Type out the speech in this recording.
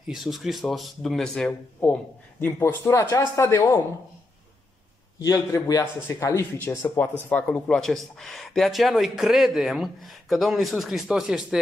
Iisus Hristos, Dumnezeu, om. Din postura aceasta de om, El trebuia să se califice, să poată să facă lucrul acesta. De aceea noi credem că Domnul Iisus Hristos este